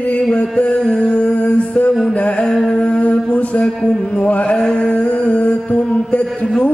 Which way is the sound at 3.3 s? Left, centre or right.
Left.